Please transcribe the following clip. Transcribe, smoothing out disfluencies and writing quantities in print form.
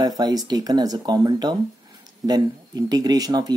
By 5 is taken as a common term. Then integration of e